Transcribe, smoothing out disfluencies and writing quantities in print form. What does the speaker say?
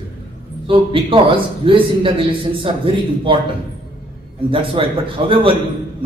So because US-India relations are very important, and that's why, but however, you